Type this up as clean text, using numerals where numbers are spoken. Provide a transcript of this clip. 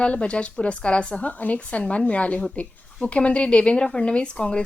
बजाज पुरस्कारासह अनेक सन्मान मिळाले होते. मुख्यमंत्री देवेंद्र फडणवीस, काँग्रेस.